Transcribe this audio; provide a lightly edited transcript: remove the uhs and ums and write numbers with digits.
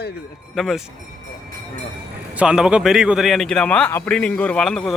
நம்ம ஸோ அந்த பக்கம் பெரிய குதிரையாக நிற்கிதாமா அப்படின்னு இங்கே ஒரு வளர்ந்த குதிரை.